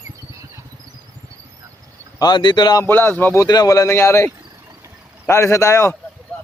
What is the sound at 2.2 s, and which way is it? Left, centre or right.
Speech, left.